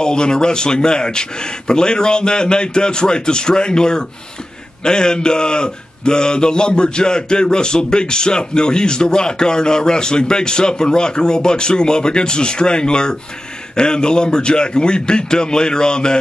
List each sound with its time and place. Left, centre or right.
0.0 s a man's voice: left